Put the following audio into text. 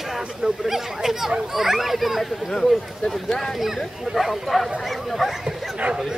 Lopen er nou eigenlijk al blij ben met dat het gewoon dat het daar niet lukt, maar dat dan toch uiteindelijk nog.